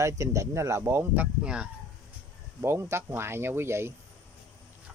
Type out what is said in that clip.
Trên đỉnh đó là 4 tấc nha, 4 tấc ngoài nha quý vị.